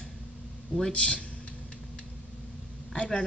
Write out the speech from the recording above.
Which I'd rather.